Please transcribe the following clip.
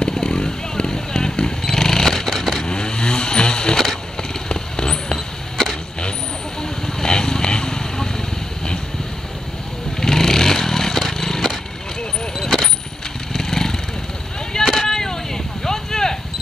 起き上がらんように。40。